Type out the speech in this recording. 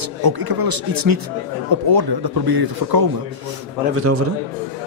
Ook ik heb wel eens iets niet op orde, dat probeer je te voorkomen. Waar hebben we het over dan?